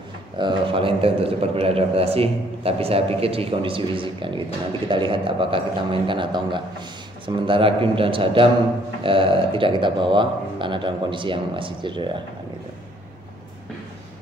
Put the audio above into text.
Valente untuk cepat beradaptasi, tapi saya pikir di kondisi fisik kan gitu. Nanti kita lihat apakah kita mainkan atau enggak. Sementara Kim dan Sadam tidak kita bawa karena dalam kondisi yang masih cedera kan gitu.